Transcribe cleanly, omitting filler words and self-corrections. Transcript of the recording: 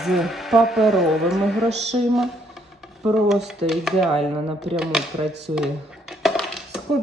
З паперовими грошима. Просто ідеально напряму працює з.